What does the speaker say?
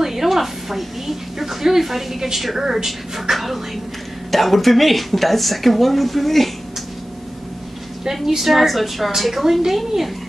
You don't want to fight me. You're clearly fighting against your urge for cuddling. That would be me. That second one would be me. Then you start tickling Damien.